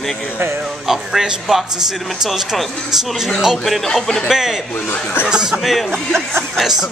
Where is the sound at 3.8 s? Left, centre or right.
Centre.